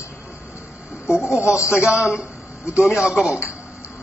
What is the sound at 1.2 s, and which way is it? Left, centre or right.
Speech, left.